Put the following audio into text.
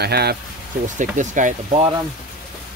I have. So we'll stick this guy at the bottom.